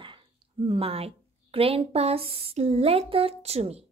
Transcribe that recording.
My Grandpa's Letter to Me.